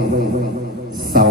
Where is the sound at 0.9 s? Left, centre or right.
Right.